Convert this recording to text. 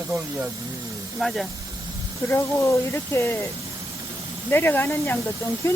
돌려야지. 맞아. 그러고 이렇게 내려가는 양도 좀.